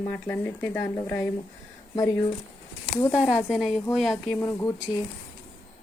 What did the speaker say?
మాటలన్నిటినీ దానిలో వ్రాయుము. మరియు యూదా రాజైన యెహోయాకీమును గూర్చి.